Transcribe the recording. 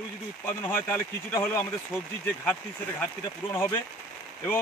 যদি উৎপাদন হয় তাহলে কিছুটা হলেও আমাদের সবজির যে ঘাটতি, সেটা ঘাটতিটা পূরণ হবে। এবং